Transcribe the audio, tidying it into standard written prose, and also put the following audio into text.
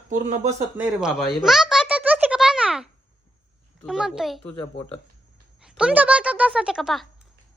पूर्ण बसत नाही रे बाबा, हे बघ. मा बोटात बसते का पा ना? म्हणतोय. तुझ्या बोटात. तुमच्या बोटात बसते का पा?